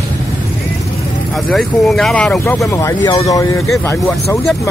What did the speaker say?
Ở dưới khu ngã ba Đồng Cốc em hỏi nhiều rồi, cái vải muộn xấu nhất mà.